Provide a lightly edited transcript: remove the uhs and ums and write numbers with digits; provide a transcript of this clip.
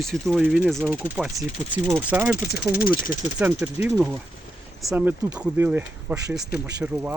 Світової війни за окупації саме по цих вуличках, це центр Рівного. Саме тут ходили фашисти, марширували.